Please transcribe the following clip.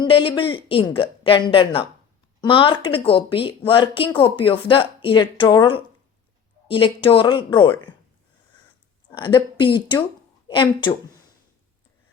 Indelible ink രണ്ടെണ്ണം. Marked copy, working copy of the electoral roll, അത് P2 M2.